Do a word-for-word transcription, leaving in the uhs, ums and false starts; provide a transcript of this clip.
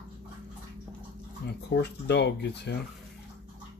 And of course the dog gets in.